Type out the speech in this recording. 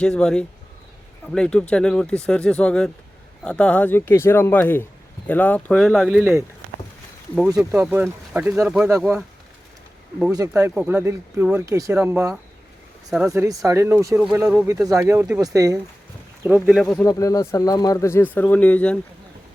विशेष भारी आपल्या यूट्यूब चॅनलवरती सहर्ष स्वागत. आता हा जो केशर आंबा आहे, याला फळं लागलेली आहेत, बघू शकतो आपण. पाटील, जरा फळ दाखवा. बघू शकता, कोकणातील प्युअर केशर आंबा. सरासरी 950 रुपयाला रोप इथं जाग्यावरती बसते. रोप दिल्यापासून आपल्याला सल्ला, मार्गदर्शन, सर्व नियोजन.